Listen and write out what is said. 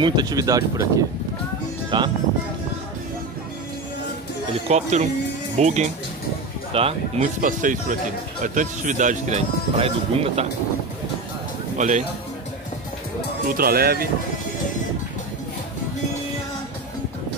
Muita atividade por aqui, tá? Helicóptero, buggy, tá? Muitos passeios por aqui. Olha tanta atividade que tem. Praia do Gunga, tá? Olha aí. Ultra leve.